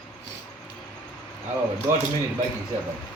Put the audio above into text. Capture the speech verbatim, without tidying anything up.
હાલો, હવે દોઢ મિનિટ બાકી છે ભાઈ.